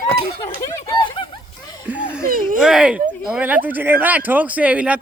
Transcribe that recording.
ઓય, હવે લાતું છે કઈ બરા ઠોક છે એવી.